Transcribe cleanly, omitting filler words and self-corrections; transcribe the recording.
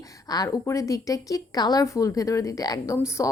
আর উপরের দিকটা কি কালারফুল, ভেতরের দিকটা একদম।